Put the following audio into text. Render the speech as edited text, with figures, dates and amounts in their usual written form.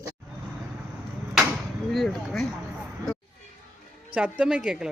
Video எடுக்கிறேன். சத்தமே கேட்கல.